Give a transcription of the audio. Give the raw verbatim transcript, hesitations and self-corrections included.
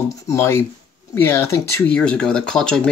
My, yeah, I think two years ago, the clutch I made.